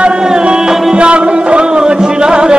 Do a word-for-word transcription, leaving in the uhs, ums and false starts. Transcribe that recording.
Yağını.